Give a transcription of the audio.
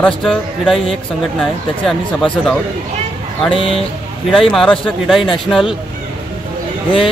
महाराष्ट्र क्रीडाई ही एक संघटना आहे, त्याचे आम्ही सभासद आहोत आणि क्रीडाई महाराष्ट्र क्रीडाई नॅशनल हे.